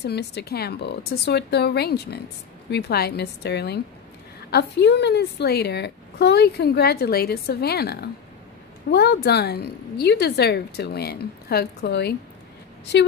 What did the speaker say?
To Mr. Campbell to sort the arrangements, replied Miss Sterling. A few minutes later, Chloe congratulated Savannah. "Well done. You deserve to win," hugged Chloe. She